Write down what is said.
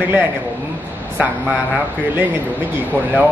แรกๆเนี่ยผมสั่งมานะครับ คือเล่นกันอยู่ไม่กี่คนแล้ว